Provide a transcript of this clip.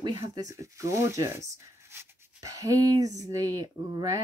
We have this gorgeous paisley red.